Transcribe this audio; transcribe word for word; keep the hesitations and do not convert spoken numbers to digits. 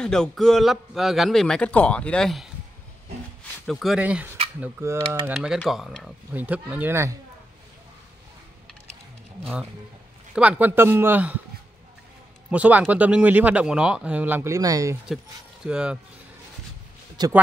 Đầu cưa lắp gắn về máy cắt cỏ thì đây, đầu cưa đây nhé, đầu cưa gắn máy cắt cỏ hình thức nó như thế này. Đó. Các bạn quan tâm, một số bạn quan tâm đến nguyên lý hoạt động của nó, làm clip này trực trực, trực quan.